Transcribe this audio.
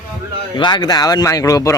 இவாக்கு தான் அவன் வாங்கி கொடுக்க போகிறோம்.